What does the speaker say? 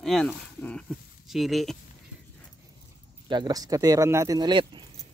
Ayan o. Sili. Gagrass cutteran natin ulit.